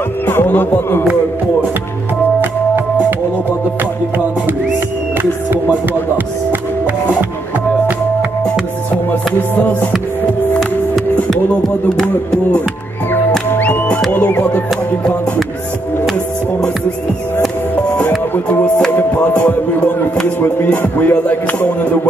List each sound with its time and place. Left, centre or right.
0.3 s music: left
9.3 s music: left
11.2 s music: centre; by 14.6 s left
18.9 s music: centre